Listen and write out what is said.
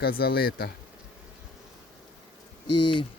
Залита. І